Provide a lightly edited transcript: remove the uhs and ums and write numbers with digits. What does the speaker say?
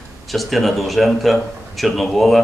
Частина Довженка, Чорновола.